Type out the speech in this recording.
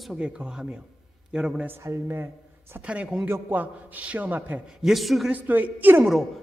속에 거하며 여러분의 삶에 사탄의 공격과 시험 앞에 예수 그리스도의 이름으로.